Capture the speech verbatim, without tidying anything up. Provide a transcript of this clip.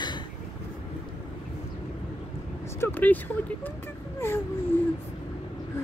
Что происходит?